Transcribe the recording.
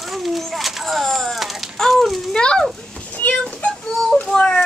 Oh no! You the.